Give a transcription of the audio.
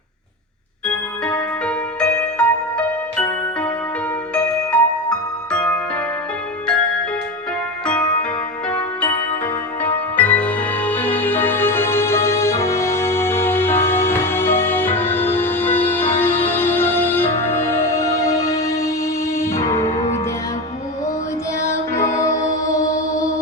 Будя, будя.